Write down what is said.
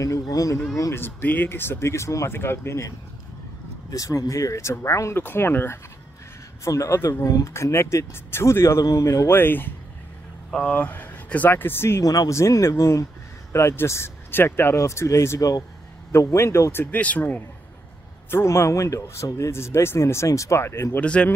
The new room is big. It's the biggest room I think I've been in. This room here. It's around the corner from the other room, connected to the other room in a way, because I could see when I was in the room that I just checked out of 2 days ago, the window to this room through my window. So it is basically in the same spot. And what does that mean?